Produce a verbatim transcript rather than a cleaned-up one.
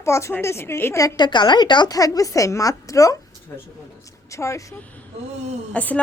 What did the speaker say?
পছন্দ, এটা একটা কালার, এটাও থাকবে সেম মাত্র ছয়শো। আসসালামু।